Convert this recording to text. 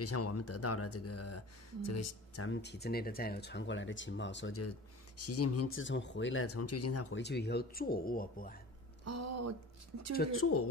就像我们得到的这个咱们体制内的战友传过来的情报说，就习近平自从回来从旧金山回去以后，坐卧不安。哦，就是就坐。